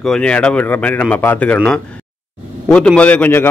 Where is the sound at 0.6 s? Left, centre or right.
Left.